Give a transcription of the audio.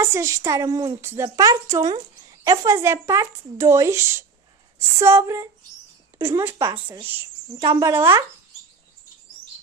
Vocês gostaram muito da parte 1, eu vou fazer a parte 2 sobre os meus pássaros. Então, bora lá?